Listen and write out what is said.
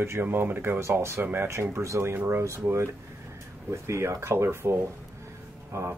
You a moment ago is also matching Brazilian rosewood with the colorful